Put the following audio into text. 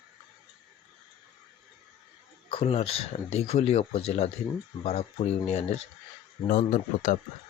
খুলনার দিঘলিয়া উপজেলাধীন বারাকপুর ইউনিয়নের নন্দন প্রতাপ।